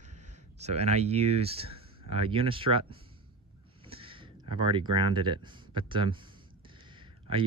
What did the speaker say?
So, and I used Unistrut. I've already grounded it, but I